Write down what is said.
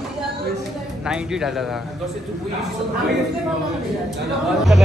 90 डाला था।